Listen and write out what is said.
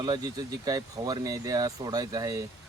टेक्नॉलॉजीचं जी काय फवारणी आहे त्या सोडायचं आहे.